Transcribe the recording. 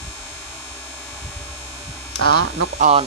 Đó, nút on.